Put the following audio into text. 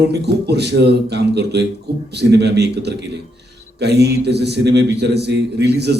मी खूप वर्ष काम करतोय, खूप सिनेमे आम्ही एकत्र केले. काही त्याचे सिनेमे बिचाराचे रिलीजच.